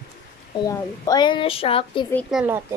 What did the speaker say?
Ayan. So, ayan na siya. Activate na natin.